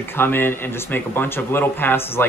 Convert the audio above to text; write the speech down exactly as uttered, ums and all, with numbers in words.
Come in and just make a bunch of little passes like